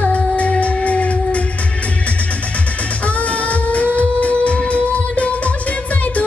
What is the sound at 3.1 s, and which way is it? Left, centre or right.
Music, left.